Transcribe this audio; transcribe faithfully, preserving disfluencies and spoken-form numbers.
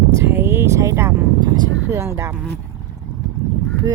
ใช้ใช้ดำค่ะใช้เครื่องดำ เพื่อ